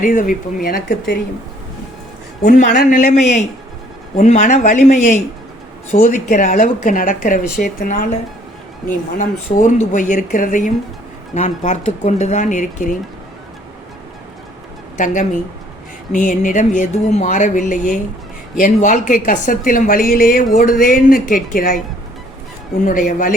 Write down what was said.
பரிதவிப்பும் எனக்கு தெரியும். உன் மனநிலைமையை, உன் மன வலிமையை சோதிக்கிற அளவுக்கு நடக்கிற விஷயத்தினால நீ மனம் சோர்ந்து போய் இருக்கிறதையும் நான் பார்த்து கொண்டுதான் இருக்கிறேன். தங்கமி, நீ என்னிடம் எதுவும் மாறவில்லையே, என் வாழ்க்கை கஷ்டத்திலும் வழியிலேயே ஓடுதேன்னு கேட்கிறாய். உன்னுடைய வலி.